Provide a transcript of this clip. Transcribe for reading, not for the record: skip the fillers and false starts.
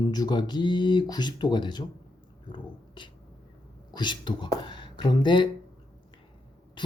원주각이 90도가 되죠. 이렇게 90도가. 그런데 두